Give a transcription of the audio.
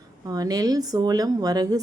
நெல், சோளம், வரகு,